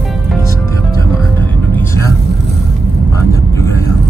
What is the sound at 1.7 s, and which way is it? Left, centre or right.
Vehicle, centre.